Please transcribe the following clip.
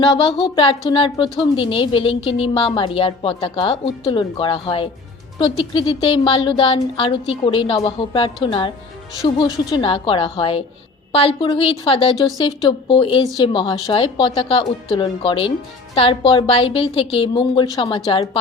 নবাহ প্রার্থনার প্রথম দিনে ভেলাঙ্কনি মা মারিয়ার পতাকা উত্তোলন করা হয়। প্রতিকৃতিতে মাল্যদান আরতি করে নবাহ প্রার্থনার শুভ সূচনা করা হয়। পালপুরোহিত father Joseph Toppo SJ মহাশয় পতাকা উত্তোলন করেন। তারপর বাইবেল থেকে মঙ্গল সমাচার।